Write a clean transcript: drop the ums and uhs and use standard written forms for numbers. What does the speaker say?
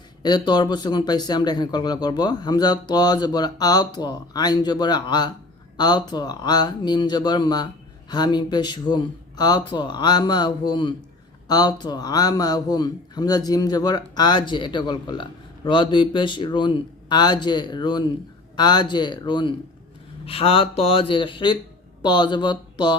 এদের তর সুকুন পাইছে, আমরা এখানে কলকলা করব। হামজা ত জবর আ ত, আইন জবর আ, আ ত আ, মিম জবর মা, হা মিম পেশ হুম, আ ত আমা হুম, আ ত আমা হুম। হামজা জিম জবর আজ, এটা কলকলা। র দুই পেশ রুন, আজে রুন, আজে রুন। হা ত জের হিত, ত জবর ত।